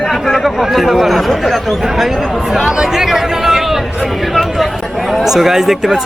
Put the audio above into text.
So guys, দেখতে পাচ্ছি।